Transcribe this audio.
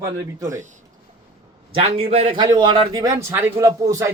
ভিতরে। জাহাঙ্গীর ভাইরে খালি অর্ডার দিবেন, শাড়িগুলো পৌঁছাই।